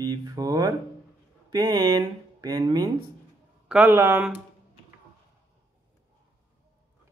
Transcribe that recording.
P for pen. Pen means कलम।